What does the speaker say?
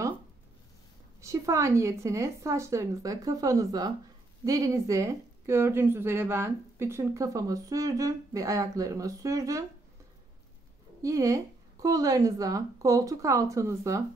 Şifa niyetine saçlarınıza, kafanıza, derinize, gördüğünüz üzere ben bütün kafama sürdüm ve ayaklarıma sürdüm. Yine kollarınıza, koltuk altınıza.